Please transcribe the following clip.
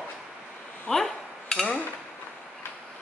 What? Hmm?